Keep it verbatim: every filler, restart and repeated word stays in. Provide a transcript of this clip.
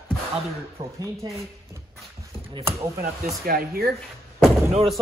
Other propane tank. And if you open up this guy here, you notice